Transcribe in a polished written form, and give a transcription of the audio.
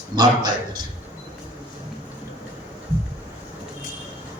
ಮಾಡ್ತಾ ಇದ್ದಾರೆ.